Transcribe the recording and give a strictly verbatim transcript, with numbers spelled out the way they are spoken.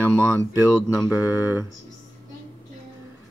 I'm on build number.